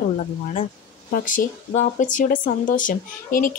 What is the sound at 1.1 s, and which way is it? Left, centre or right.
Speech, left.